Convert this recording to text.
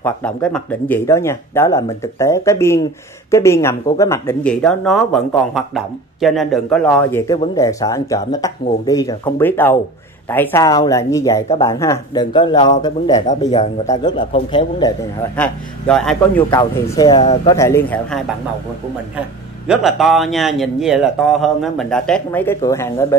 Hoạt động cái mạch định vị đó nha. Đó là mình thực tế cái biên ngầm của cái mạch định vị đó nó vẫn còn hoạt động, cho nên đừng có lo về cái vấn đề sợ ăn trộm nó tắt nguồn đi rồi không biết đâu. Tại sao là như vậy các bạn ha, đừng có lo cái vấn đề đó, bây giờ người ta rất là khôn khéo vấn đề này rồi ha. Rồi ai có nhu cầu thì sẽ có thể liên hệ hai bạn màu của mình ha. Rất là to nha, nhìn như vậy là to hơn á, mình đã test mấy cái cửa hàng ở bên.